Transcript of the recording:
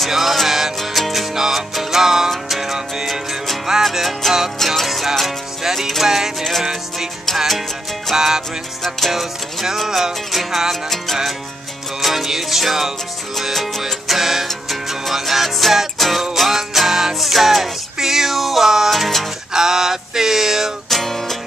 Your hand where it does not belong, and I'll be a reminder of your side. Steady way mirrors the and the vibrance that fills the pillow behind the hurt. The one you chose to live within, the one that said, the one that says, feel what I feel.